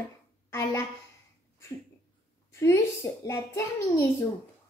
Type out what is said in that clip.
À la plus la terminaison.